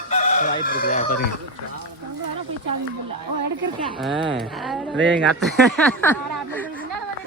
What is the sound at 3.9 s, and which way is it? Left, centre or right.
Speech, centre.